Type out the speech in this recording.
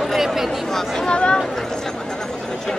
Repetimos. Venga, va.